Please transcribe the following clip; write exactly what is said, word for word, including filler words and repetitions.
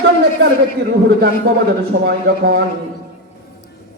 নেককার ব্যক্তি রুহুর জান কবজের সময় যখন।